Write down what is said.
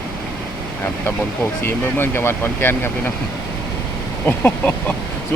ครับตำบลโคกศรีอำเภอเมืองจังหวัดขอนแก่นครับพี่น้อง โอ้โห